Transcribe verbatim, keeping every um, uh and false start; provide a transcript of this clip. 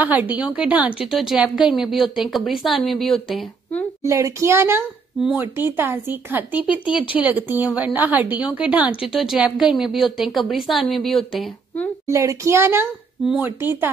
हड्डियों के ढांचे तो अजायब घर में भी होते हैं, कब्रिस्तान में भी होते हैं। लड़कियां ना मोटी ताजी खाती पीती अच्छी लगती हैं, वरना हड्डियों के ढांचे तो अजायब घर में भी होते हैं, कब्रिस्तान में भी होते हैं। लड़कियां ना मोटी।